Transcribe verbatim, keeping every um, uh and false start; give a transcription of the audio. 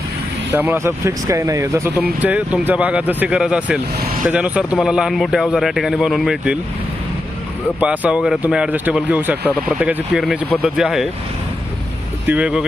त्यामुळे असं फिक्स काही नाही आहे. जसं तुमचे तुमच्या भागात जशी गरज असेल त्याच्यानुसार तुम्हाला लहान मोठे अवजार या ठिकाणी बनवून मिळतील. पासा वगैरे तुम्ही ॲडजस्टेबल घेऊ शकता. तर प्रत्येकाची पेरण्याची पद्धत जी आहे ती वेगवेगळी.